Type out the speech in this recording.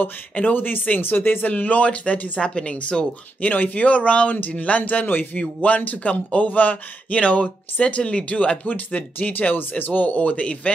And all these things. So there's a lot that is happening. So, you know, if you're around in London or if you want to come over, you know, certainly do. I put the details as well, or the event.